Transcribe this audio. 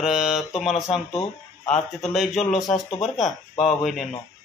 तर तुम्हाला सांगतो, आज तिथं लय जल्लोष असतो बरं का भावा बहिणींनो.